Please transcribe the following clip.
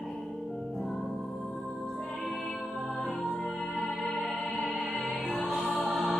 Day by day.